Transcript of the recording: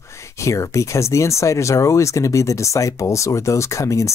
here, because the insiders are always going to be the disciples or those coming and